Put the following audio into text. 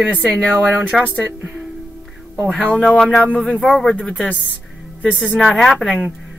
Gonna say, no, I don't trust it. Oh, hell no, I'm not moving forward with this. This is not happening.